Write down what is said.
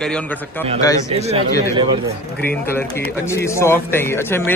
Carry on कर सकता हूँ। गाइस ये देखो ग्रीन कलर की अच्छी सॉफ्ट है ये। अच्छा।